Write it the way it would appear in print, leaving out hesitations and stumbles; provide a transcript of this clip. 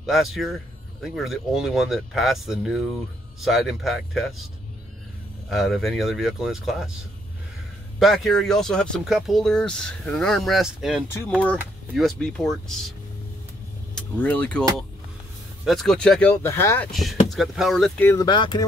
Last year, I think we were the only one that passed the new side impact test out of any other vehicle in its class. Back here, you also have some cup holders and an armrest and two more USB ports. Really cool. Let's go check out the hatch. It's got the power lift gate in the back.